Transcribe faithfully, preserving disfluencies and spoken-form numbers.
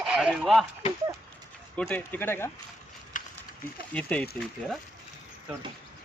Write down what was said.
अरे वा, कुठे? तिकडे का? इ- इथे इथे इथे. हा, सोड.